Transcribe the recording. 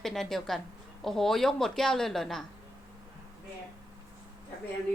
เป็นอันเดียวกัน โอ้โห ยกหมดแก้วเลยเหรอน่ะ แบบ จะแบ